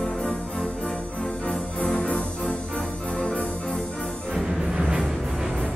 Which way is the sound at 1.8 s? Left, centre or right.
Left.